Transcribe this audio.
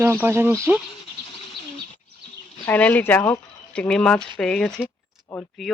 পয়সা নিচ্ছি। ফাইনালি যা হোক চিংড়ি মাছ পেয়ে গেছি, ওর প্রিয়।